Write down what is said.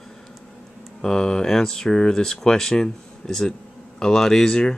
Answer this question. Is it a lot easier?